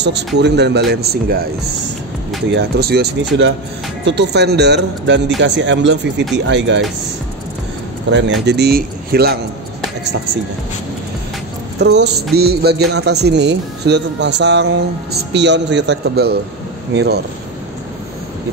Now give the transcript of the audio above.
Spooring dan balancing guys, gitu ya. Terus juga sini sudah tutup fender dan dikasih emblem VVTi guys. Keren ya, jadi hilang ekstraksinya. Terus di bagian atas ini sudah terpasang spion retractable mirror.